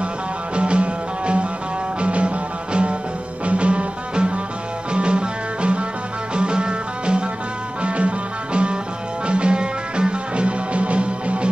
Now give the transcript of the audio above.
(no speech)